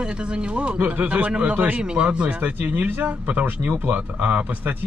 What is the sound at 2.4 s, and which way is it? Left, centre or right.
Speech, right.